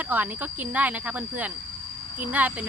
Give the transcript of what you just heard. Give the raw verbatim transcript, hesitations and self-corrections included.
อ่อนนี่ก็กินได้นะคะเพื่อนๆ กินได้เป็น